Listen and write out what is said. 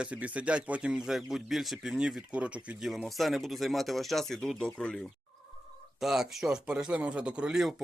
Собі сидять, потім вже як будь більше півнів від курочок відділимо. Все, не буду займати ваш час, йду до кролів. Так, що ж, перейшли ми вже до кролів.